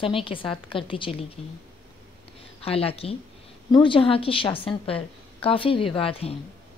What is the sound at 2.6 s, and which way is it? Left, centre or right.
A woman's voice, left.